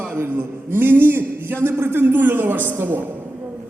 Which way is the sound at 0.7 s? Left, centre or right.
Right.